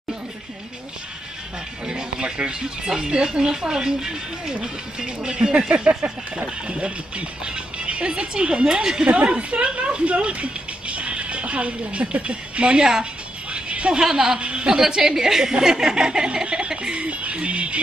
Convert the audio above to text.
A nie można nakręcić? Coś ty, ja ten aparat nie wiem, gdzie to się w ogóle kręci. To jest za cicho, nie? No, no. Aha, Monia, kochana, to dla ciebie.